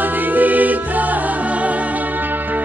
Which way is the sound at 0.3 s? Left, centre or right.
Right.